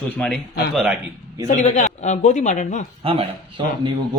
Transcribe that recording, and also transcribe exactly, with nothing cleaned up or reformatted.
Choose ಮಾಡಿ ಅಥವಾ ರಾಗಿ. Sir, ಇವಾಗ ಆ, ಗೋಧಿ ಮಾಡೋಣ. ಹಾ ಮೇಡಮ್, ಸೊ ನೀವು.